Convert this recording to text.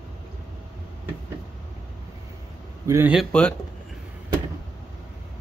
We didn't hit, but.